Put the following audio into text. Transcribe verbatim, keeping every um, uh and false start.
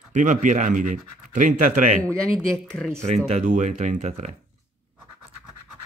Prima piramide, trentatré, Uh, gli anni di Cristo. trentadue, trentatré.